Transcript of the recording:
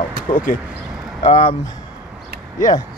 Okay. Yeah.